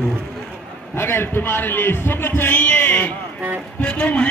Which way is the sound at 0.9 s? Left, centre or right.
Left.